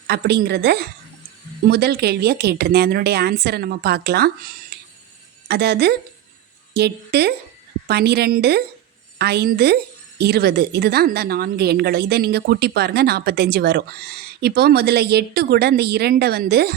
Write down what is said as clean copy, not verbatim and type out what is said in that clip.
அப்படிங்கிறத முதல் கேள்வியாக கேட்டிருந்தேன். அதனுடைய ஆன்சரை நம்ம பார்க்கலாம். அதாவது 8, 12, 5, 20, இதுதான் அந்த 4 எண்களும். இதை நீங்கள் கூட்டி பாருங்கள், 45 வரும். இப்போது முதல்ல 8 கூட அந்த 2 வந்து